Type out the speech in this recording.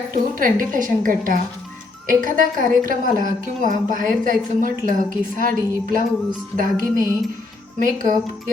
To trendy fashion कट्टा. एखाद्या कार्यक्रमाला किंवा बाहेर जायचं म्हटलं की साडी, ब्लाऊज, दागिने, मेकअप.